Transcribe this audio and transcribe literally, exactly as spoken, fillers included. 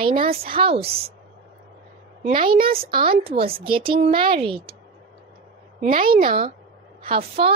Naina's house. Naina's aunt was getting married. Naina, her father.